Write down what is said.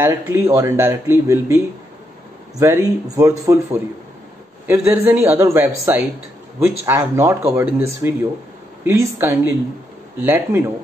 Directly or indirectly will be very worthful for you. If there is any other website which I have not covered in this video, please kindly let me know.